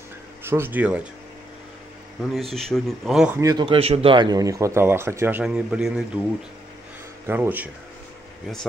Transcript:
Что ж делать? Вон есть еще один. Ох, мне только еще Данио не хватало. Хотя же они, блин, идут. Короче, я сам.